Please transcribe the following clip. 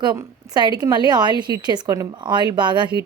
ఒక సైడ్కి మళ్ళీ ఆయిల్ హీట్ చేసుకోండి. ఆయిల్ బాగా హీట్.